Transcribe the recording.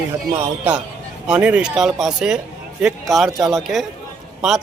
હદમાં આવતા અનિલ સ્ટાલ પાસે એક કાર ચાલકે 5